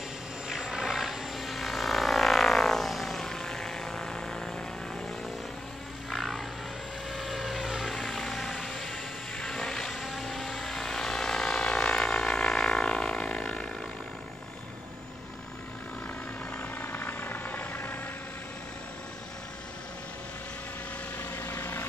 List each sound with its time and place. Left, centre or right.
0.5 s vehicle: centre
6.0 s frog: centre
7.1 s vehicle: centre
16.5 s helicopter: left
21.2 s vehicle: left